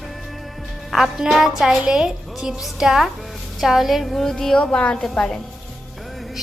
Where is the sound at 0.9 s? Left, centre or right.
Centre.